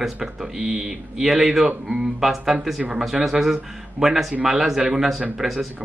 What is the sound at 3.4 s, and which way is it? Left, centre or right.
Speech, centre.